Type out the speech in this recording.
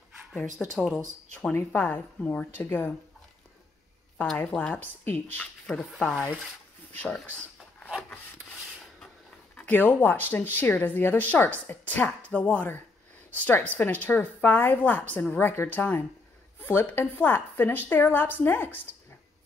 There's the totals, 25 more to go. 5 laps each for the 5 sharks. Gil watched and cheered as the other sharks attacked the water. Stripes finished her 5 laps in record time. Flip and Flap finished their laps next.